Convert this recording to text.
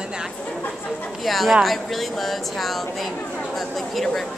Yeah, like, I really loved how they, like Peter Brook.